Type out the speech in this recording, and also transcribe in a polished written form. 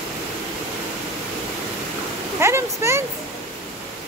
Hit him, Spence.